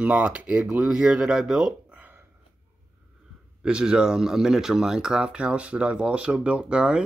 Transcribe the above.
Mock igloo here that I built. This is a miniature Minecraft house that I've also built, guys.